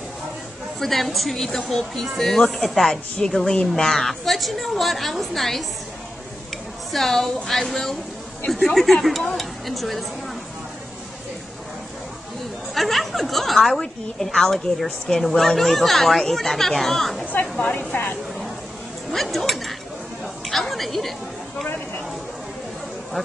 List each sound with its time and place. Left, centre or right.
0.7 s a woman's voice: centre
6.9 s a woman's voice: centre
12.7 s a woman's voice: centre
17.3 s a woman's voice: left
19.0 s a woman's voice: centre